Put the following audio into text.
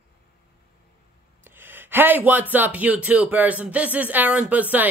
Hey, what's up, YouTubers? This is Aaron Basseng.